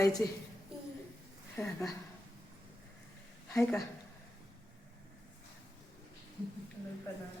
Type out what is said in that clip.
हा का? आहे का?